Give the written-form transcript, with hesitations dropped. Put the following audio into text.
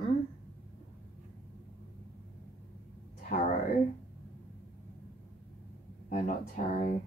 Tarot. Oh, not tarot.